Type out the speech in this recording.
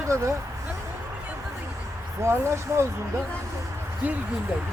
Burada da buharlaşma havuzunda bir günde.